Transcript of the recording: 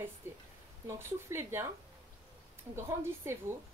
Rester. Donc soufflez bien, grandissez-vous.